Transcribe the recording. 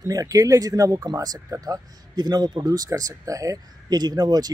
अपने अकेले जितना वो कमा सकता था, जितना वो प्रोड्यूस कर सकता है या जितना वो अचीव।